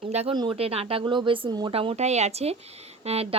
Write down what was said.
দেখো নোটে ডাঁটাগুলো বেশ মোটা মোটাই আছে।